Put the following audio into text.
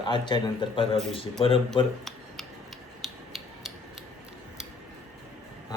आजच्या नंतर परवा दिवशी बरोबर.